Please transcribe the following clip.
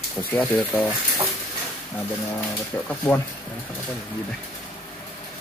Của xe thì được làm bằng vật liệu carbon. Đây, các bác có thể nhìn này.